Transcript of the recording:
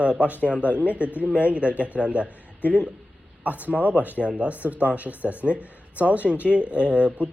Başlayanda, ümumiyyətlə dili müəyyən qədər gətirəndə, dilin açmağa başlayanda sırf danışıq hissəsini çalışın ki, bu.